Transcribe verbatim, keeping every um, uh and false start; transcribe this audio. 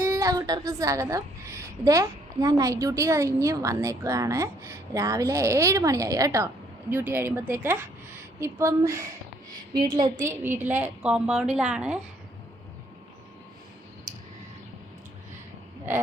എല്ലാ കൂട്ടർക്കും സ്വാഗതം. ഇതേ ഞാൻ നൈറ്റ് ഡ്യൂട്ടി കഴിഞ്ഞ് വന്നേക്കുകയാണ്. രാവിലെ ഏഴ് മണിയായി കേട്ടോ ഡ്യൂട്ടി കഴിയുമ്പോഴത്തേക്ക്. ഇപ്പം വീട്ടിലെത്തി, വീട്ടിലെ കോമ്പൗണ്ടിലാണ്.